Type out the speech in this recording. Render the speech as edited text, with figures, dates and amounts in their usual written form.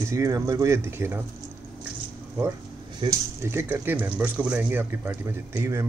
किसी भी मेंबर को ये दिखे ना। और फिर एक एक करके मेंबर्स को बुलाएंगे, आपकी पार्टी में जितने भी मेंबर।